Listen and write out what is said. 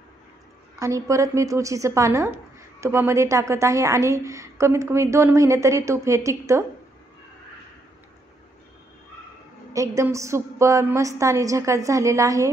आणि परत मी तुळशीचं पानं तुपामध्ये टाकत आहे आणि कमीत कमी 2 महिने तरी तूप हे टिकतं. एकदम सुपर मस्त आणि झकास झालेलं आहे.